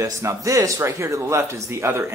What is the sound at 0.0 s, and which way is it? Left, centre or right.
Speech, right.